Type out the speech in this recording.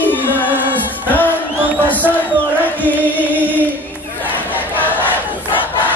Tanto pasar por aquí.